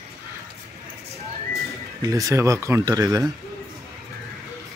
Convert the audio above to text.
ಇಲ್ಲಿ ಸೇವಾ ಕೌಂಟರ್ ಇದೆ.